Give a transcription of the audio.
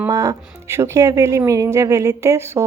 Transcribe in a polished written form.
Sukhia valley, Mirinja ভ্যালিতে। So